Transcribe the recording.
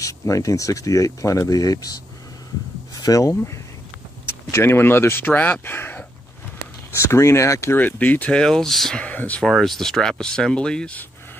1968 Planet of the Apes film. Genuine leather strap, screen accurate details as far as the strap assemblies.